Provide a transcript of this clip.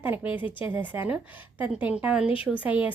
తనకి వేసి ఇచ్చేసేసాను. తను తింటా ఉంది. షూస్ అయ్యి.